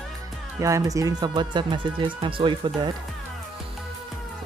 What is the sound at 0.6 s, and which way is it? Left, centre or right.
Speech, centre.